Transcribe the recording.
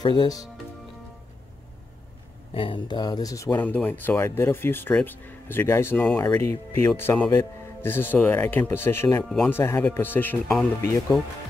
For this, and this is what I'm doing. So I did a few strips. As you guys know, I already peeled some of it. This is so that I can position it. Once I have it positioned on the vehicle,